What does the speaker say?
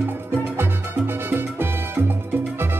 (no speech)